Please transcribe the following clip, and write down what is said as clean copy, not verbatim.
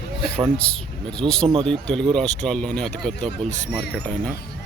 Friends, మీరు చూస్తున్నది తెలుగు రాష్ట్రాల్లోనే అతిపెద్ద బుల్స్ మార్కెట్ అయిన.